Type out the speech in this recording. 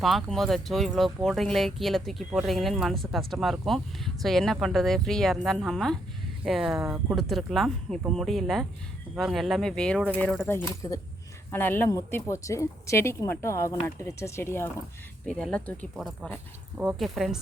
பார்க்கும்போது அச்சோ இவ்வளோ போடுறீங்களே, கீழே தூக்கி போடுறீங்களேன்னு மனசு கஷ்டமாக இருக்கும். ஸோ என்ன பண்ணுறது, ஃப்ரீயாக இருந்தால் நம்ம கொடுத்துருக்கலாம். இப்போ முடியல. பாருங்கள், எல்லாமே வேரோட வேரோடு தான் இருக்குது. ஆனால் எல்லாம் முத்தி போச்சு. செடிக்கு மட்டும் ஆகும், நட்டு வச்சா செடி ஆகும். இப்போ இதெல்லாம் தூக்கி போட போகிறேன். Okay friends.